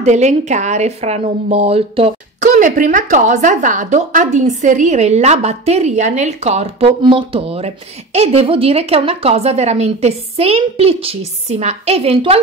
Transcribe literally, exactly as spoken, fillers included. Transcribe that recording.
Elencare fra non molto. Come prima cosa vado ad inserire la batteria nel corpo motore e devo dire che è una cosa veramente semplicissima. Eventualmente